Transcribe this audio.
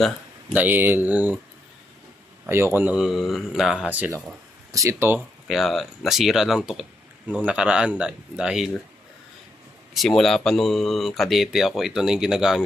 Na dahil ayoko nang nahahassle ako. Tapos ito, kaya nasira lang to nung nakaraan dahil simula pa nung kadete ako, ito na yung ginagamit.